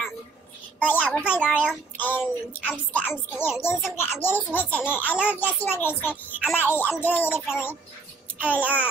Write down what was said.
But yeah, we're playing Gario, and I'm just, you know, I'm getting some hits in there. I know if you guys see my green screen, I'm doing it differently. And